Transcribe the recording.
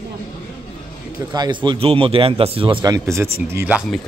Die Türkei ist wohl so modern, dass sie sowas gar nicht besitzen. Die lachen mich.